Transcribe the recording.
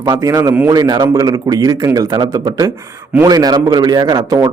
பார்த்தீங்கன்னா அந்த மூளை நரம்புகள் இருக்கக்கூடிய இறுக்கங்கள் தளர்த்தப்பட்டு மூளை நரம்புகள் வழியாக ரத்த ஓட்டம்.